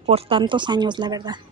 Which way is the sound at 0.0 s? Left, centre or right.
Centre.